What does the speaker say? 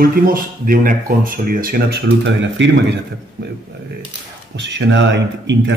Últimos de una consolidación absoluta de la firma que ya está posicionada.